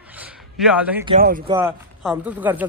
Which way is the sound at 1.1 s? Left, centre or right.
Right.